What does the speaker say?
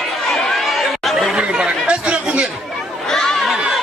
Est-ce que ku ngeen?